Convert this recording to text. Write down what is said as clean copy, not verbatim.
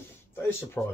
That is surprising.